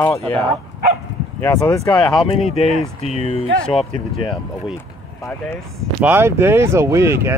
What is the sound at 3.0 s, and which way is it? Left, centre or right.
Speech, left.